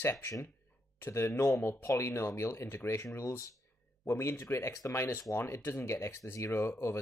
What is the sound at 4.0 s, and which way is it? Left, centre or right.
Speech, left.